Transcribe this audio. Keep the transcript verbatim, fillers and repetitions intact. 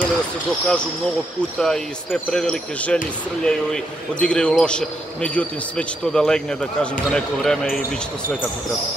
Da se dokažu mnogo puta i iz te prevelike želje srljaju i odigraju loše, međutim sve će to da legne, da kažem, za neko vreme i bit će to sve kako treba.